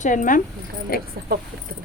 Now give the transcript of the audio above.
Ma'am.